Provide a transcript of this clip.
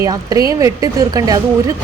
അത്രയും വെട്ടി തീർക്കണ്ടേ. അത് ഒരു